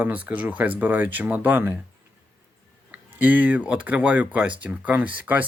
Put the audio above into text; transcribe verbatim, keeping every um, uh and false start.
Скажу, хай збирають чемодани. І відкриваю кастинг. Кан-